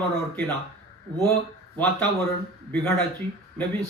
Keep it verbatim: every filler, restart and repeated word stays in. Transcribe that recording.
केला व वातावरण बिघाडाची नवीन.